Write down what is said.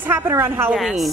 Happen around Halloween.